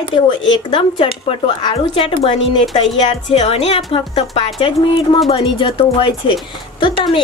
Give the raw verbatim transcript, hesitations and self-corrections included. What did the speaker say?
તેવો એકદમ ચટપટો આલુ ચાટ બનીને તૈયાર છે અને આ ફક્ત પાંચ જ મિનિટમાં બની જતો હોય છે. તો તમે